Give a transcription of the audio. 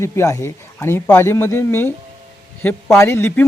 लिपी आहे आणि ही पालीमध्ये मी हे पाली लिपी.